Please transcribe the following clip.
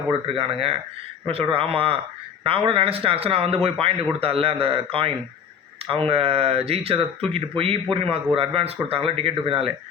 போட்டுட்ருக்கானுங்க சொல்கிறேன். ஆமாம், நான் கூட நினச்சிட்டேன், அர்ச்சனா வந்து போய் பாயிண்ட் கொடுத்தால அந்த காயின், அவங்க ஜெயிச்சதை தூக்கிட்டு போய் பூர்ணிமாவுக்கு ஒரு அட்வான்ஸ் கொடுத்தாங்களே டிக்கெட் ஃபினாலே.